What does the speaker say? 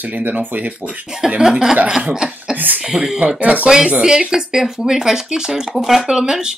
Ele ainda não foi reposto. Ele é muito caro. Por enquanto, tá Eu conheci ele com esse perfume, ele faz questão de comprar pelo menos.